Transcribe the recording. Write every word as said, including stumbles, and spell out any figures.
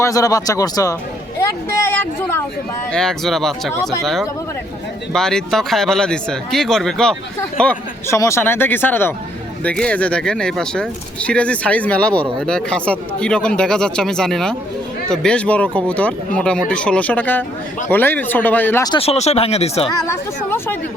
কয় জোড়া বাচ্চা করছো? এক দে এক জোড়া হচ্ছে ভাই। এক জোড়া বাচ্চা করছে। যাই হোক, বাড়ির তাও খায় ফেলা দিছে, কি করবে ক? হোক, সমস্যা নাই। দেখি ছাড়া দাও দেখি। এই যে দেখেন এই পাশে সিরাজি সাইজ মেলা বড়, এটা খাঁচা কি রকম দেখা যাচ্ছে আমি জানি না, তো বেশ বড় কবুতর। মোটামুটি ষোলোশো টাকা হলেই ছোট ভাই লাস্টে ষোলোশো ভেঙে দিছ। হ্যাঁ, লাস্টে ষোলোশো দিব।